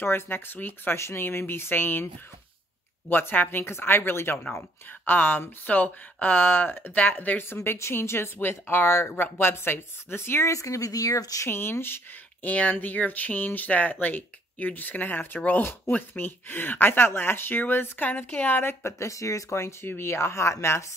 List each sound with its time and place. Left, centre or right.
0.0 s speech: left
3.1 s speech: left
7.4 s speech: left
10.5 s speech: left
11.4 s speech: left
12.4 s speech: left